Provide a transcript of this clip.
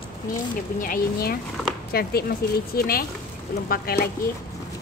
Ni dia punya ironnya. Cantik, masih licin eh. Belum pakai lagi.